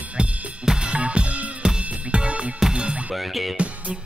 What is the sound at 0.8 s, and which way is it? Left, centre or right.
Drum kit, right.